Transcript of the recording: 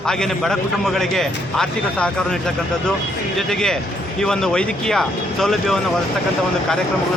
ಹಾಗೆಯೇ ಬಡ ಕುಟುಂಬಗಳಿಗೆ ಆರ್ಥಿಕ ಸಹಕಾರ ನೀಡ್ತಕ್ಕಂಥದ್ದು, ಜೊತೆಗೆ ಈ ಒಂದು ವೈದ್ಯಕೀಯ ಸೌಲಭ್ಯವನ್ನು ಒದಗಿಸ್ತಕ್ಕಂಥ ಒಂದು ಕಾರ್ಯಕ್ರಮಗಳು.